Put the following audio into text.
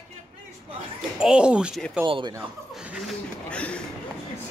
Oh shit, it fell all the way down.